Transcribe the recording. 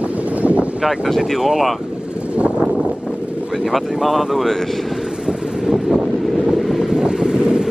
Kijk, daar zit die roller. Ik weet niet wat die man aan het doen is.